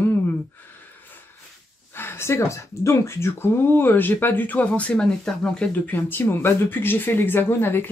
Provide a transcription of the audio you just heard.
C'est comme ça. Donc, du coup, j'ai pas du tout avancé ma nectar blanquette depuis un petit moment. Bah, depuis que j'ai fait l'hexagone avec